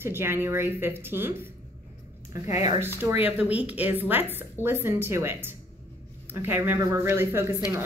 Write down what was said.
To January 15th. Okay, our story of the week is Let's Listen to It. Okay, remember we're really focusing